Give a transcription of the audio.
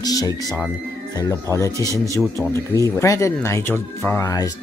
Shakes on fellow politicians you don't agree with. Credit Nigel Farage.